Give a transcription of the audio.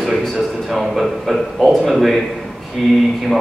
So he says to tone, but ultimately he came up.